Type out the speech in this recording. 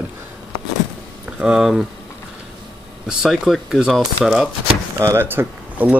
The cyclic is all set up. That took a little.